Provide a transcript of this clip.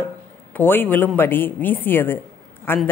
போய் விழும்படி வீசியது. அந்த.